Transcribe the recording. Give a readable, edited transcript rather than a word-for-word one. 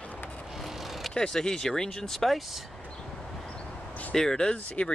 Okay, so here's your engine space. There it is.